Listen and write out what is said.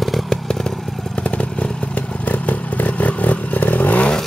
(no speech)